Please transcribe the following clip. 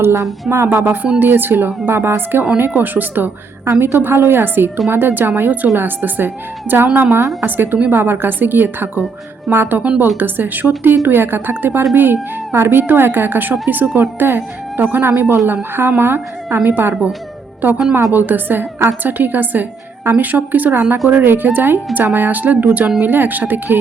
বললাম, মা বাবা ফোন দিয়েছিল, বাবা আজকে অনেক অসুস্থ, আমি তো ভালোই আছি, তোমাদের জামাইও চলে আসতেছে, যাও না মা আজকে তুমি বাবার কাছে গিয়ে থাকো। মা তখন বলতেছে, সত্যি তুই একা থাকতে পারবি? পারবি তো একা একা সব কিছু করতে? তখন আমি বললাম, হ্যাঁ মা আমি পারবো। তখন মা বলতেছে, আচ্ছা ঠিক আছে, আমি সব কিছু রান্না করে রেখে যাই, জামাই আসলে দুজন মিলে একসাথে খেয়ে।